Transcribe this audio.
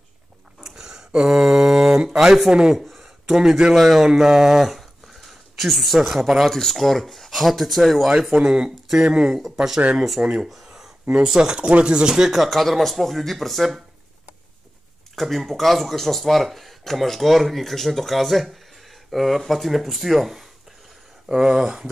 iPhoneu, to mi delajo na čisto vseh aparatih skoraj, HTC-ju, iPhoneu, temu, pa še enemu Sonyju. Na vseh takole ti zašteka, kadar imaš sploh ljudi pri sebi, ko bi jim pokazal kakšno stvar, ki imaš gor in kakšne dokaze, pa ti ne pustijo.